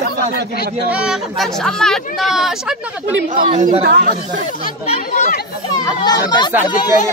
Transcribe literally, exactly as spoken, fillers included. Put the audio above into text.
غدا ان شاء الله عندنا، اش عندنا غدا؟ صاحبي.